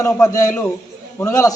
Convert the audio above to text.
ఉపాధ్యాయులు మునగాల.